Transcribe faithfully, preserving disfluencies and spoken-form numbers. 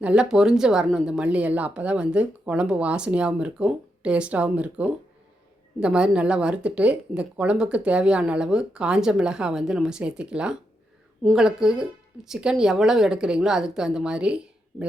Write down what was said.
நல்லா பொரிஞ்சு வரணும் இந்த மல்லி எல்லாம். அப்போ தான் வந்து குழம்பு வாசனையாகவும் இருக்கும், டேஸ்ட்டாகவும் இருக்கும். இந்த மாதிரி நல்லா வறுத்துட்டு இந்த குழம்புக்கு தேவையான அளவு காஞ்ச மிளகாய் வந்து நம்ம சேர்த்திக்கலாம். உங்களுக்கு சிக்கன் எவ்வளவு எடுக்கிறீங்களோ அதுக்கு தகுந்த மாதிரி.